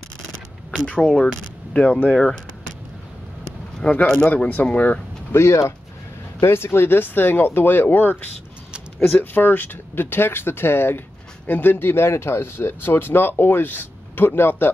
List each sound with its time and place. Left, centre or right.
0.8 s speech: centre
3.8 s speech: left
5.3 s speech: left